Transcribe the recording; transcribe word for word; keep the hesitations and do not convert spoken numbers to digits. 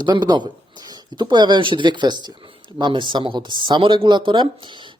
Bębnowy. I tu pojawiają się dwie kwestie. Mamy samochód z samoregulatorem.